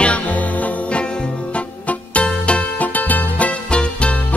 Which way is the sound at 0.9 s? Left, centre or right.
Left.